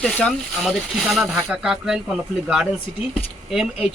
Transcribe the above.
চান, আমাদের ঠিকানা Dhaka Kakrail Karnaphuli garden city, MH।